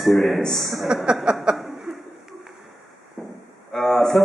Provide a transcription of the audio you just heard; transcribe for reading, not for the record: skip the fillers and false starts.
Experience. Phil.